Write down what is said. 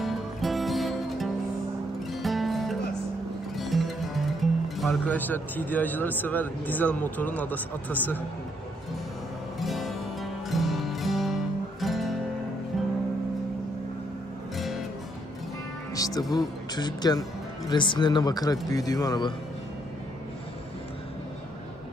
Arkadaşlar TDI'cıları sever, dizel motorun atası. İşte bu çocukken resimlerine bakarak büyüdüğüm araba.